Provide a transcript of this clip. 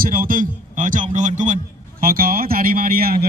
Sự đầu tư ở trong đội hình của mình. Họ có Tadi Maria.